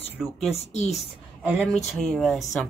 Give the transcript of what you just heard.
Lucas East, and let me tell you guys something.